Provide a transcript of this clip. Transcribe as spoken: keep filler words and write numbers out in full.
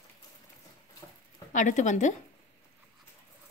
அடுத்து வந்து.